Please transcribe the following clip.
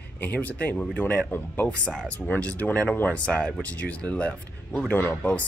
And here's the thing, we were doing that on both sides. We weren't just doing that on one side, which is usually the left. We were doing it on both